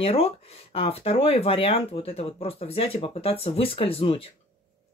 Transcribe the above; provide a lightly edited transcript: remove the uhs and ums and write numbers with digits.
Рог. А второй вариант, вот это вот просто взять и попытаться выскользнуть.